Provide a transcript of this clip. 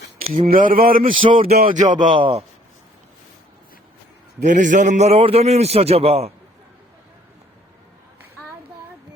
Kimler varmış orada acaba? Deniz Hanımlar orada mıymış acaba? Arda abi.